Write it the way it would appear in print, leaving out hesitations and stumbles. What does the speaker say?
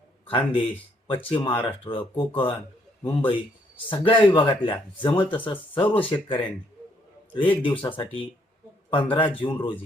खानदेश, पश्चिम महाराष्ट्र, कोकण, मुंबई सगळ्या विभागातल्या जमल तसं सर्व शेतकऱ्यांनी एक दिवसासाठी 15 जून रोजी.